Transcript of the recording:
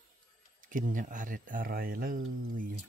ກິນຢ່າງອະເຣັດອະລ່ອຍເລີຍ.